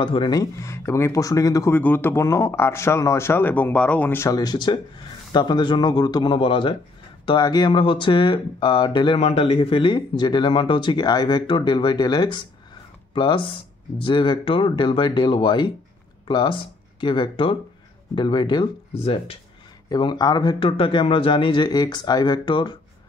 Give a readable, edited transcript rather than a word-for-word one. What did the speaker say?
ধরে নেই। এবং এই প্রশ্নটি কিন্তু খুবই গুরুত্বপূর্ণ, 8 সাল, 9 সাল এবং 12, 19 সালে এসেছে, তো আপনাদের জন্য গুরুত্বপূর্ণ বলা যায়। তো আগে আমরা হচ্ছে ডেলের মানটা লিখে ফেলি, যে ডেলের মানটা হচ্ছে কি I vector del by del x plus j vector del by del y plus k vector del by del z। এবং আর ভেক্টরটাকে আমরা জানি যে x I vector.